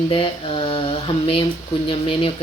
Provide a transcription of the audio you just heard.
എന്റെ അമ്മയും കുഞ്ഞമ്മേനെയൊക്കെ.